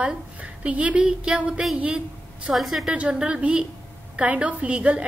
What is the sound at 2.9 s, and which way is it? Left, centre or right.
A woman's voice, centre.